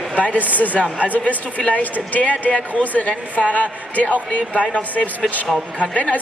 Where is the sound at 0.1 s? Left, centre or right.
Left.